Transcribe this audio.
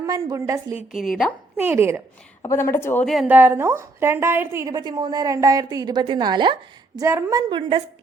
ബുണ്ടസ് league കിരീടം നേടിയത്. അപ്പോൾ നമ്മുടെ ചോദ്യം എന്തായിരുന്നു? 2023-2024 ജർമ്മൻ ബുണ്ടസ്